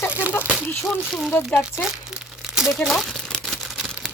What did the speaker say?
আইটেমটা ভীষণ সুন্দর যাচ্ছে, দেখে নাও।